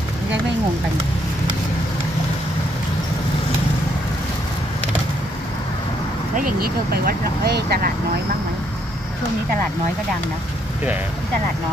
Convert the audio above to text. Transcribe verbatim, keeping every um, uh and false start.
จะได้ไม่งงกัน แล้วอย่างนี้เธอไปวัดเอ้ยตลาดน้อยบ้างไหม ช่วงนี้ตลาดน้อยก็ดังนะ ที่ไหน ที่ตลาดน้อย